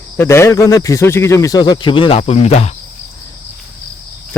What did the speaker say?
내일 근데 비 소식이 좀 있어서 기분이 나쁩니다.